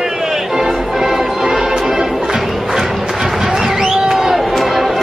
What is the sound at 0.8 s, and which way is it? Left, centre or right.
Music, centre.